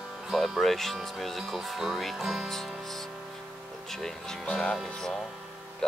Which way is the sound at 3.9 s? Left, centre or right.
Centre.